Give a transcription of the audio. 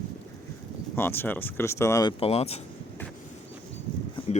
От, ще раз, Кришталевий палац.